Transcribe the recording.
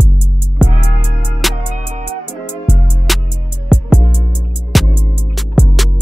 (no speech)